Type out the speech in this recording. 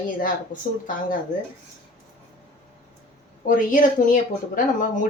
இதாக இருக்கும், சூடு தாங்காது. ஒரு ஈர துணியை போட்டு கூட நம்ம மூடி.